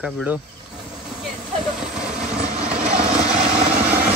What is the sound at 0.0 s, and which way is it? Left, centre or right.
Speech, centre.